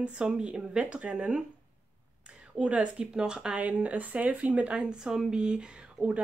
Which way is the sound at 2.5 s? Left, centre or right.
Right.